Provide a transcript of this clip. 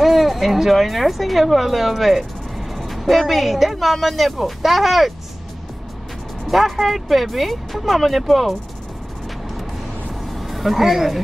Enjoy nursing him for a little bit. Baby, that's mama nipple. That hurts. That hurt, baby. That's mama nipple. Okay, guys.